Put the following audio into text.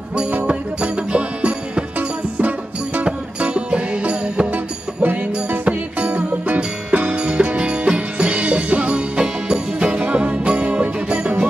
When you wake up in the morning, when you have to bust when you gonna go, where you gonna go, where you gonna sleep tonight? Singing a song, thinking this is the life. When you wake up in the morning.